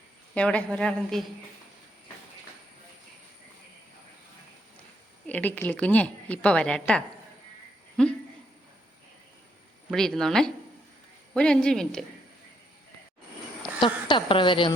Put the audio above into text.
എവിടെ ഒരാളെന്തി? എടി കിളിക്കുഞ്ഞെ, ഇപ്പം വരാട്ടാ. ഇവിടെ ഇരുന്നോണേ, ഒരു 5 മിനിറ്റ്. തൊട്ടപ്പുറം വരെ ഒന്ന്.